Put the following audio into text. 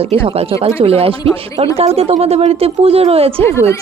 কালকে সকাল সকাল চলে আসবি, কারণ কালকে তোমাদের বাড়িতে পুজো রয়েছে। হয়েছে।